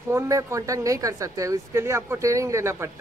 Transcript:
Phone में contact नहीं कर सकते, इसके लिए आपको ट्रेनिंग लेना पड़ता है।